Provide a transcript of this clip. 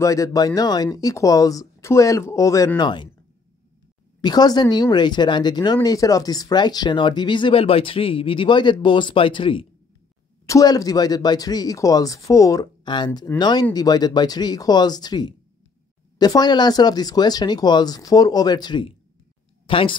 Divided by 9 equals 12 over 9. Because the numerator and the denominator of this fraction are divisible by 3, we divided both by 3. 12 divided by 3 equals 4 and 9 divided by 3 equals 3. The final answer of this question equals 4 over 3. Thanks.